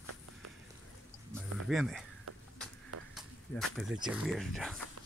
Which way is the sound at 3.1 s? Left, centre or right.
Centre.